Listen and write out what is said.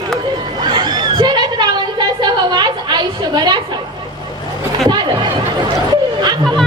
शरदरावांचा सहवास आयुष्यभर असावा. झालं. आता.